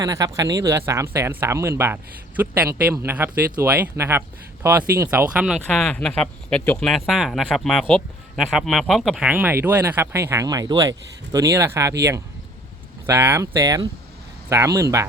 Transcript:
นะครับคันนี้เหลือ 330,000 บาท ชุดแต่งเต็มนะครับสวยๆนะครับท่อซิ่งเสาค้ำหลังคานะครับกระจกนาซานะครับมาครบนะครับมาพร้อมกับหางใหม่ด้วยนะครับให้หางใหม่ด้วย ตัวนี้ราคาเพียง 330,000 บาท